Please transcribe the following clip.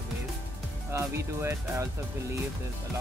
Ways we do it. I also believe there's a lot.